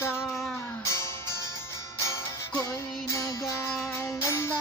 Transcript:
Ako'y nag-aalala.